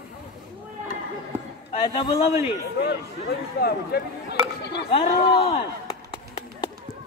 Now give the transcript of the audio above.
Это было близко. Хорош!